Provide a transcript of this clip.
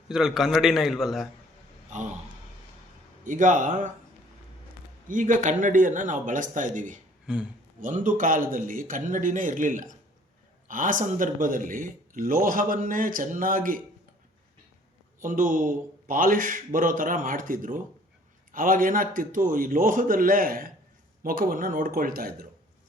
ಇದರಲ್ಲಿ ಕನ್ನಡಿನೇ ಇಲ್ವಲ್ಲ? ಹಾಂ, ಈಗ ಕನ್ನಡಿಯನ್ನು ನಾವು ಬಳಸ್ತಾ ಇದ್ದೀವಿ. ಒಂದು ಕಾಲದಲ್ಲಿ ಕನ್ನಡಿನೇ ಇರಲಿಲ್ಲ. ಆ ಸಂದರ್ಭದಲ್ಲಿ ಲೋಹವನ್ನೇ ಚೆನ್ನಾಗಿ ಒಂದು ಪಾಲಿಷ್ ಬರೋ ಥರ ಮಾಡ್ತಿದ್ರು. ಆವಾಗ ಏನಾಗ್ತಿತ್ತು, ಈ ಲೋಹದಲ್ಲೇ ಮುಖವನ್ನು ನೋಡ್ಕೊಳ್ತಾ ಇದ್ರು.